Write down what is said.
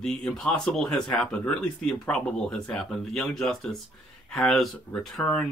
The impossible has happened, or at least the improbable has happened. Young Justice has returned.